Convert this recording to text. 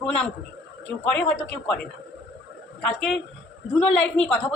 প্রণাম করি। কেউ করে হয়তো, কেউ করে না। কালকে ধুনোর লাইফ নিয়ে কথা।